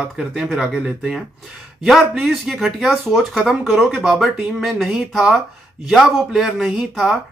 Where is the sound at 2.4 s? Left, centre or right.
Centre.